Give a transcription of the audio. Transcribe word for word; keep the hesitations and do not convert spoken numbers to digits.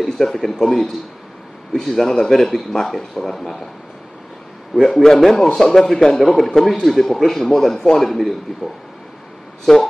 East African Community, which is another very big market for that matter. We are, we are a member of South African Development Community with a population of more than four hundred million people. So